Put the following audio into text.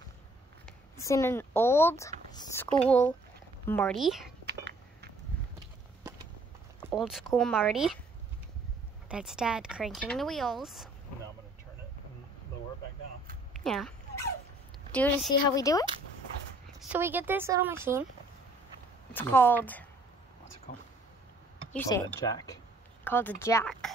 It's in an old school Marty. Old school Marty. That's Dad cranking the wheels. Now I'm going to turn it and lower it back down. Yeah. Do you want to see how we do it? So we get this little machine. It's called... What's it called? You say it. A jack. Called a jack.